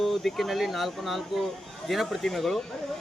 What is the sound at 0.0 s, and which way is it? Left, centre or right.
Speech, centre.